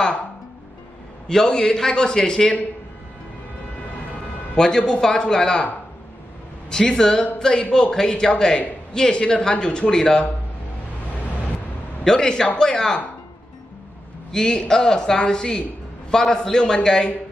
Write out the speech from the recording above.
由于太过血腥，我就不发出来了。其实这一步可以交给热心的摊主处理的，有点小贵啊。1、2、3、4，发了16焖鸡。